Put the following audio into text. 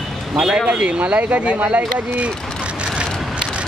Malaika ji, Malaika ji, Malaika ji.